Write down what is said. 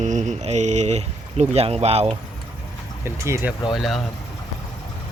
ไอ้ลูกยางวาล์ว เป็นที่เรียบร้อยแล้วครับ